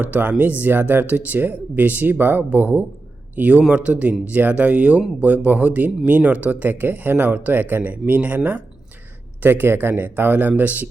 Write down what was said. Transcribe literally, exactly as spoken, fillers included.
অর্থ আমি, জিয়াদা অর্থ হচ্ছে বেশি বা বহু, ইউম অর্থ দিন, জিয়াদা ইউম বহুদিন, মিন অর্থ থেকে, হেনা অর্থ এখানে, মিন হেনা থেকে এখানে। তাহলে আমরা।